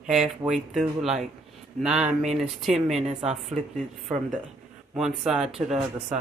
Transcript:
Halfway through, like 9 minutes, 10 minutes, I flipped it from the one side to the other side.